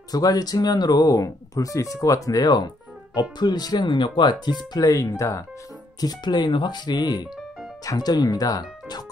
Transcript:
두 가지 측면으로 볼 수 있을 것 같은데요. 어플 실행 능력과 디스플레이입니다. 디스플레이는 확실히 장점입니다.